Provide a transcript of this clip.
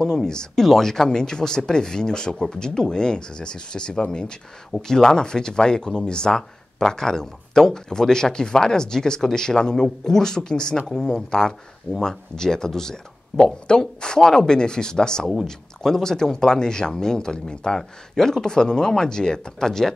Economiza. E logicamente você previne o seu corpo de doenças e assim sucessivamente, o que lá na frente vai economizar pra caramba. Então eu vou deixar aqui várias dicas que eu deixei lá no meu curso que ensina como montar uma dieta do zero. Bom, então fora o benefício da saúde, quando você tem um planejamento alimentar, e olha o que eu tô falando, não é uma dieta. A dieta